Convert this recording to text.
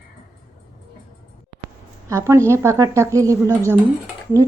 आपण हे पाकात टाकलेले गुलाबजामुन नीट.